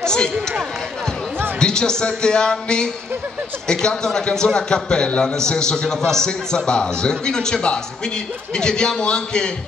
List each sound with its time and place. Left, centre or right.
0.0 s speech: centre
1.6 s a man's voice: centre